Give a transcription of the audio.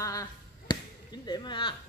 9 điểm ha.